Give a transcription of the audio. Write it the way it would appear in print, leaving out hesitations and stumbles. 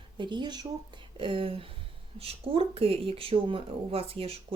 Ріжу шкурки, якщо у вас є шкурки.